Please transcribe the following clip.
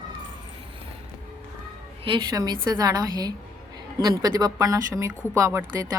हे शमीचं झाड आहे. गणपती बाप्पांना शमी खूप आवडते.